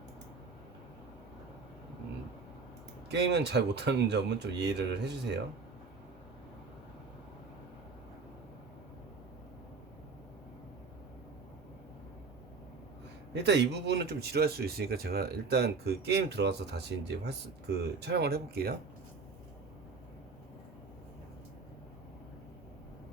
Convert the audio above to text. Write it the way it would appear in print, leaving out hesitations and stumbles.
게임은 잘 못하는 점은 좀 이해를 해주세요. 일단 이 부분은 좀 지루할 수 있으니까 제가 일단 그 게임 들어가서 다시 이제 촬영을 해볼게요.